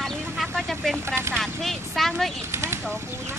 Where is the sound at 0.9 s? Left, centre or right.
Right.